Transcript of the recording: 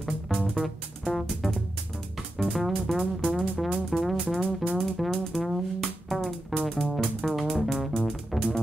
(no speech)